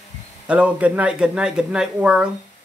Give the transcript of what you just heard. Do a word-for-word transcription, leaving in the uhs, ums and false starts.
Hello, good night, good night, good night, world.